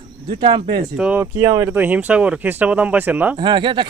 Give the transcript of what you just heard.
দুইটা আম পেয়েছি। তো কি আম এটা? তো হিমসাগর খিরসাপাত আম পাইছেন না? হ্যাঁ, এটা।